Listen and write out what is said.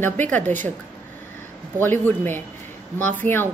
90 का दशक बॉलीवुड में माफियाओं।